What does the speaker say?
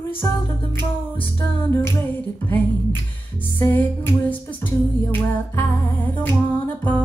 Result of the most underrated pain. Satan whispers to you, well, I don't wanna.